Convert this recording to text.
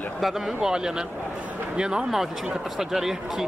Da Mongólia, né? E é normal, a gente tem tempestade de areia aqui.